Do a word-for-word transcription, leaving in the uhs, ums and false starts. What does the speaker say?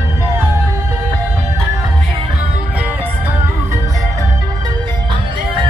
Up here I'm exposed. I'm never.